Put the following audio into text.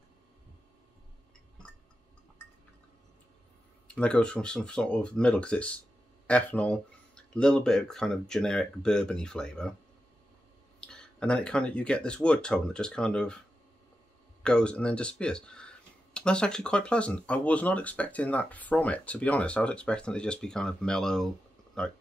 And that goes from some sort of middle, because it's ethanol, a little bit of kind of generic bourbony flavour. And then it kind of, you get this wood tone that just kind of goes and then disappears. That's actually quite pleasant. I was not expecting that from it, to be honest. I was expecting it to just be kind of mellow, like